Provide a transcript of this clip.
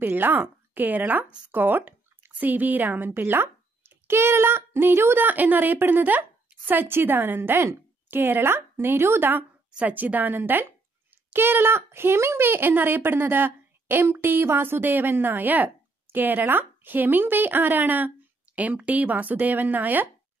Pillai. Kerala Scott CV Raman Pillai. Kerala Neruda എന്നറിയപ്പെടുന്നത് Sachidanandan. Kerala Neruda Sachidanandan. Kerala Hemingway എന്നറിയപ്പെടുന്നത് MT Vasudevan Nair. Kerala Hemingway ആരാണ്? MT Vasudevan Nair.